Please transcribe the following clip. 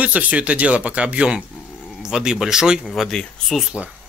Все это дело, пока объем воды большой, воды, сусла.